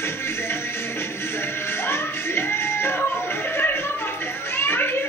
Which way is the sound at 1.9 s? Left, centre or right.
Left.